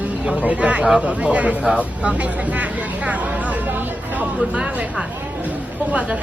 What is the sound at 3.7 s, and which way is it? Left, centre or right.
Speech, right.